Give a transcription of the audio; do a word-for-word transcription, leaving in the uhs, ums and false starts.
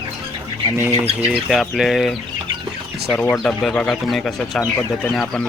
आणि हे ते आपले सर्व डबे बघा तुम्ही, कसं छान पद्धतीने आपण.